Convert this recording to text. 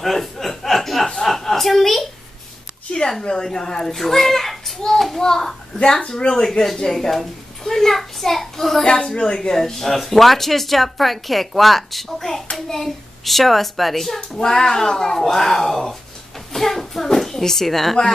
To me? She doesn't really know how to do it. Twin X will walk. That's really good, Jacob. Twin up set point. That's really good. Watch his jump front kick. Watch. Okay, and then. Show us, buddy. Wow. Wow. Jump front kick. You see that? Wow.